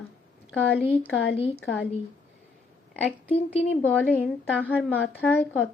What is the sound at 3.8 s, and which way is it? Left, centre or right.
Speech, centre.